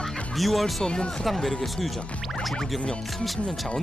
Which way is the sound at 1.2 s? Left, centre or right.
Centre.